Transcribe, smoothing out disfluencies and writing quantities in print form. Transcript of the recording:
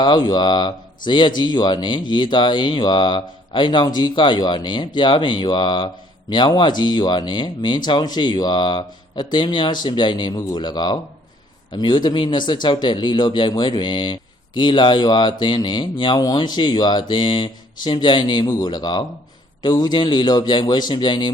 အောက်ရွာ၊ဇရက်ကြီးရွာနှင့်ရေတာအင်းရွာ၊အိုင်တောင်ကြီးကရွာနှင့်ပြားပင်ရွာ၊မြောင်းဝကြီးရွာနှင့်မင်းချောင်းရှိရွာအသင်းများယှဉ်ပြိုင်နေမှုကို၎င်း၊အမျိုးသမီး26တက်လီလော်ပြိုင်ပွဲတွင်ကီလာရွာအသင်းနှင့်ညောင်ဝန်းရှိရွာအသင်းယှဉ်ပြိုင်နေမှုကို၎င်း၊တဦးချင်းလီလော်ပြိုင်ပွဲယှဉ်ပြိုင်နေ